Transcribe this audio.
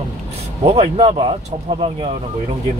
뭐가 있나봐. 전파 방해하는 거 이런 게.